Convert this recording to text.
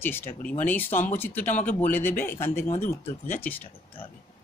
চেষ্টা করি। মানে এই স্তম্ভচিত্রটা আমাকে বলে দেবে, এখান থেকে আমাদের উত্তর খোঁজার চেষ্টা করতে হবে।